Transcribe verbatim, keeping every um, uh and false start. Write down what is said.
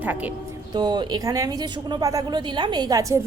থাকে। তো এখানে আমি যে শুকনো পাতাগুলো দিলাম, এই গাছের।